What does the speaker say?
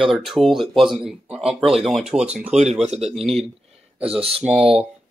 Other tool that wasn't really the only tool that's included with it that you need is a small